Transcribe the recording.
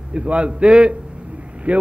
इस वास्ते।